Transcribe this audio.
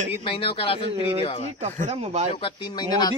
3 महीना ओकर ration free देवा। रोटी, कपड़ा, मोबाइल। ओकर 3 महीना। मोदी।